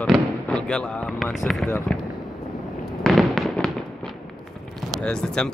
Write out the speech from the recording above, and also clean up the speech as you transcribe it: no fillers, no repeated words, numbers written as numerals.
Al-Qal'a Amman Citadel. There's the temple.